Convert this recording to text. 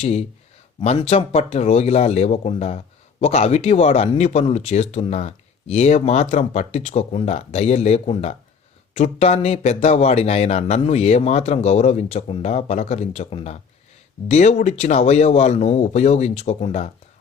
మంచం పట్టిన రోగిలా లేవకుండా, ఒక అవిటివాడు అన్ని పనులు చేస్తున్నా ఏ మాత్రం పట్టించుకోకుండా, దయ లేకుండా, చుట్టాన్ని పెద్దవాడిని అయినా నన్ను ఏమాత్రం గౌరవించకుండా, పలకరించకుండా, దేవుడిచ్చిన అవయవాలను ఉపయోగించుకోకుండా.